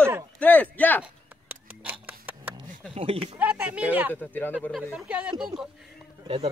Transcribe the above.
3, ya. Espérate, Emilia. Te estás tirando, perro. Estamos quedando de tunco.